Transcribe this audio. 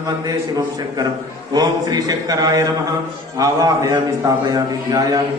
వందే శివం శంకరం. ఓం శ్రీ శంకరాయ నమః. ఆవాహయామి, స్థాపయామి, ధ్యాయామి.